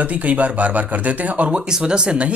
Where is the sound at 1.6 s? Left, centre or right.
Centre.